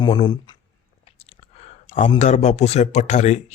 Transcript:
म्हणून आमदार बापूसाहेब पठारे.